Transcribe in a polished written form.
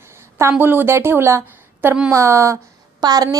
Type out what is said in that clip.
तांबूल उद्या ठेवला तर पारणे.